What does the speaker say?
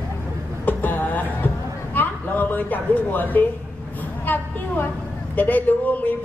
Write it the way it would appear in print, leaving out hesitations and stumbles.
เออ ฮะ ลองเอามือจับที่หัวสิ จับที่หัว จะได้รู้ว่ามี